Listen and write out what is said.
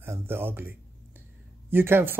and the ugly. You can